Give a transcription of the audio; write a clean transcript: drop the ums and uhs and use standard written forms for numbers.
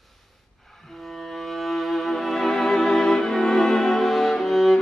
(no speech)